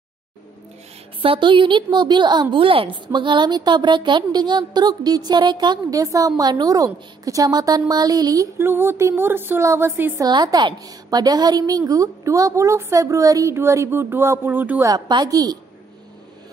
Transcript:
Satu unit mobil ambulans mengalami tabrakan dengan truk di Cerekang, Desa Manurung, Kecamatan Malili, Luwu Timur, Sulawesi Selatan pada hari Minggu 20 Februari 2022 pagi.